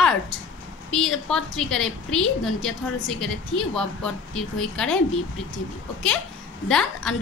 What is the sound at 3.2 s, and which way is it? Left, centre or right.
A woman's voice, centre.